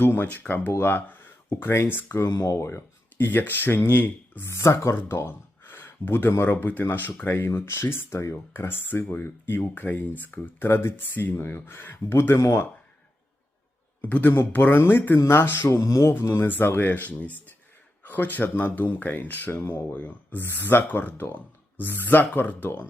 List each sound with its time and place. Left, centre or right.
0.0 s speech: left
2.6 s speech: left
4.4 s speech: left
14.0 s speech: left
16.1 s speech: left